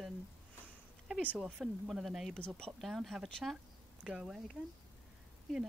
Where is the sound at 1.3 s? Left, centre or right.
Centre.